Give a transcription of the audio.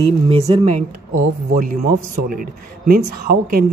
Measurement of volume of solid means how can